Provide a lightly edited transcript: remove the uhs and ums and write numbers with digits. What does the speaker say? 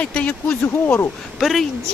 Якусь гору, перейдіть.